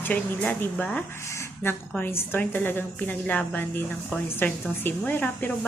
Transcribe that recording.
Nila, di ba? Ng cornstarch, talagang pinaglaban din ng cornstarch itong si Moira. Pero